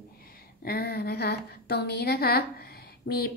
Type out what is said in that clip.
นะคะ ตรงนี้นะคะ มี